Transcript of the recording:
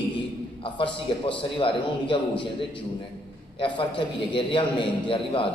A far sì che possa arrivare un'unica voce in regione e a far capire che realmente è arrivato.